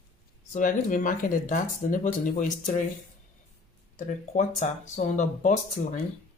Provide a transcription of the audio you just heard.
So we are going to be marking the dart. The nipple to nipple is 3 3/4. So on the bust line,